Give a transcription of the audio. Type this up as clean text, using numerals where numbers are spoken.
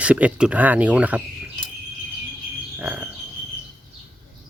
11.5 นิ้วนะครับ